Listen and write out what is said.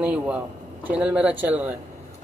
नहीं हुआ, चैनल मेरा चल रहा है।